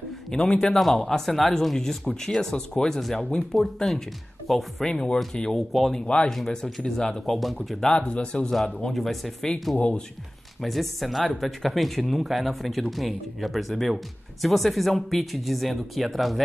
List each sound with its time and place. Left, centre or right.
0.3 s speech: centre
4.8 s speech: centre
5.7 s speech: centre
6.0 s speech: left
6.3 s speech: centre
7.2 s speech: centre
7.9 s speech: left
8.6 s speech: centre
8.9 s speech: centre
10.6 s speech: centre